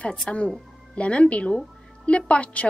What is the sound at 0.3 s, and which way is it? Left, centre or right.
Speech, centre.